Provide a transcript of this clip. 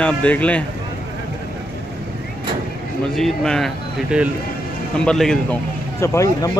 आप देख लें, मज़ीद मैं डिटेल नंबर लेके देता हूँ। अच्छा भाई, नंबर।